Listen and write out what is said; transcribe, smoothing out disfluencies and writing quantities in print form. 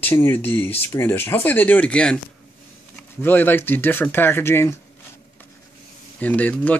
Continue the spring edition. Hopefully they do it again. Really like the different packaging, and they look